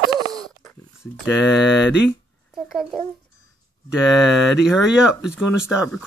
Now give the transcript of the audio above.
Daddy. Daddy, hurry up. It's going to stop recording.